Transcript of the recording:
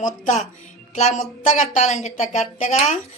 ముద్ద ఇట్లా ముద్ద కట్టాలండి, ఇట్లా గట్టిగా.